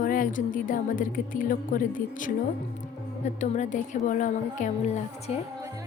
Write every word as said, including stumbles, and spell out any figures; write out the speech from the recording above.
পরে একজন দিদা আমাদেরকে তিলক করে দিচ্ছিল। তোমরা দেখে বলো আমাকে কেমন লাগছে।